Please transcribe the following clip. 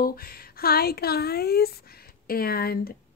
Hi guys. And